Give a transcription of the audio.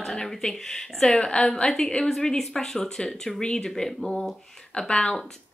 And everything. Yeah. So I think it was really special to read a bit more about